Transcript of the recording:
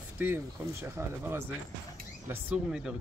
השופטים וכל מי שאחראי על הדבר הזה, לסור מדרכו.